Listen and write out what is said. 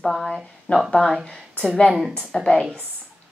To rent a bass.